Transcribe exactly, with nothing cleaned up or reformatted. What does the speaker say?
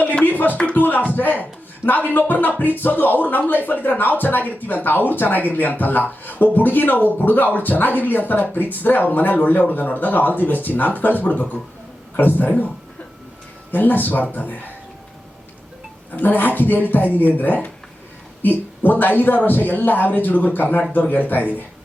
Me first to ಲಾಸ್ಟೇ. ನಾವ್ ಇನ್ನೊಬ್ಬರನ್ನ ಪ್ರೀತಿಸೋದು ಅವ್ರು ನಮ್ಮ ಲೈಫಲ್ಲಿ ಇದ್ರೆ ನಾವು ಚೆನ್ನಾಗಿರ್ತೀವಿ ಅಂತ, ಅವ್ರು ಚೆನ್ನಾಗಿರ್ಲಿ ಅಂತಲ್ಲ. ಒಬ್ಬ ಹುಡುಗಿನ ಒಬ್ಬ ಹುಡುಗ ಅವಳು ಚೆನ್ನಾಗಿರ್ಲಿ ಅಂತ ಪ್ರೀತಿಸಿದ್ರೆ, ಅವ್ರ ಮನೇಲಿ ಒಳ್ಳೆ ಹುಡುಗ ನೋಡಿದಾಗ all the best ಚಿನ್ನ ಅಂತ ಕಳಿಸ್ಬಿಡ್ಬೇಕು. ಕಳಿಸ್ತಾರೇನು? ಎಲ್ಲ ಸ್ವಾರ್ಥನೇ. ನಾನು ಯಾಕೆ ಇದು ಹೇಳ್ತಾ ಇದ್ದೀನಿ ಅಂದ್ರೆ, ಈ ಒಂದು ಐದಾರು ವರ್ಷ ಎಲ್ಲ ಆವ್ರೇಜ್ ಹುಡುಗರು ಕರ್ನಾಟಕದವ್ರಿಗೆ ಹೇಳ್ತಾ ಇದ್ದೀನಿ.